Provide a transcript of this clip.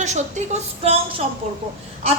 সত্যিই খুব স্ট্রং সম্পর্ক।